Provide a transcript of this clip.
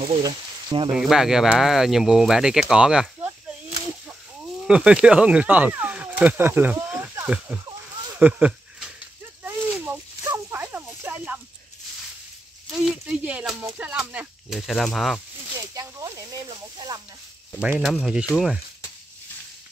Cái bà kia bà nhiệm vụ bà đi cắt cỏ kìa. Người rồi. Đi một không phải là một sai lầm. Đi về là một sai lầm nè. Về sai lầm hả? Đi về chăn gối mẹ em là một sai lầm nè. Bấy nấm thôi cho xuống à.